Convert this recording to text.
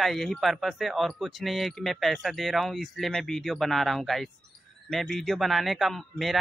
यही पर्पस है और कुछ नहीं है कि मैं पैसा दे रहा हूँ इसलिए मैं वीडियो बना रहा हूँ। गाइस मैं वीडियो बनाने का मेरा।